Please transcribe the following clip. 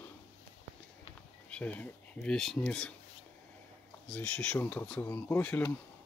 Весь низ защищен торцевым профилем.